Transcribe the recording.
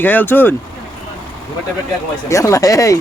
খাইলছুন? ইয়াল্লা এই।